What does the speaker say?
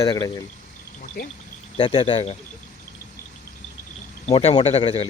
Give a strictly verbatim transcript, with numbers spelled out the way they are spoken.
त्या दगडाच्या खाली. मोठे. त्या त्या त्या का मोठ्या मोठ्या दगडाच्या खाली.